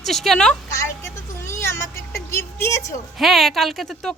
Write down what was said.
কেন? কালকে তো তুমি আমাকে একটা গিফট দিয়েছো। হ্যাঁ, কালকে তো।